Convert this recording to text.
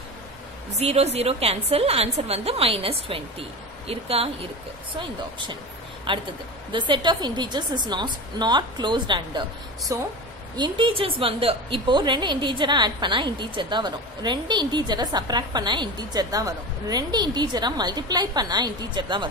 0 0 cancel, answer வந்து -20 இருக்கா? இருக்கு. ஸோ இந்த ஆப்ஷன். அடுத்தது, the set of integers is not closed under. So integers வந்து இப்போ ரெண்டு இன்டீஜரை ஆட் பண்ணா இன்டீஜர் தான் வரும், ரெண்டு இன்டீஜரை சப்ராக்ட் பண்ணா இன்டீஜர் தான் வரும், ரெண்டு இன்டீஜரை மல்டிப்ளை பண்ணா இன்டீஜர் தான் வரும்.